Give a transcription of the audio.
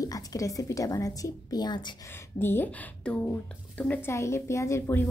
আজকে রেসিপিটা বানাচ্ছি পেঁয়াজ দিয়ে। তো তোমরা চাইলে পেঁয়াজের পরিবর্তে।